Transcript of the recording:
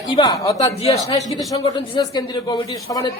ইবা অর্থাৎ জিয়া সাংস্কৃতিক সংগঠন জিসাস কেন্দ্রীয় কমিটির সভানেত্রী।